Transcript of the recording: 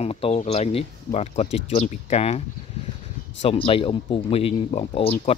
ម៉ូតូកន្លែងនេះបាទគាត់ជាជនពិការសុំដីអ៊ំពូមីងបងប្អូនគាត់។